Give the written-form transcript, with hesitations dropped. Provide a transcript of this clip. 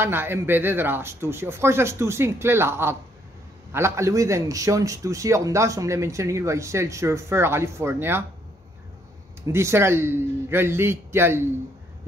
A embedded er a Stussy. Of course, a Stussy ng ngklel a chad. A lak cheleuid e ng Shawn Stussy, a kumdasu e ng mle mention er ngii el uaisei el surfer er a California. Ng di se er a lerellii tia el